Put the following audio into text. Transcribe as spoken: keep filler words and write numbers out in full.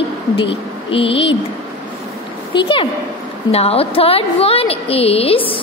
D, Eid. ठीक है। Now third one is.